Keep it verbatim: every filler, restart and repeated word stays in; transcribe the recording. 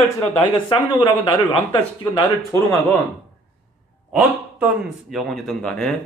할지라도 나에게 쌍욕을 하고 나를 왕따시키고 나를 조롱하건 어떤 영혼이든 간에.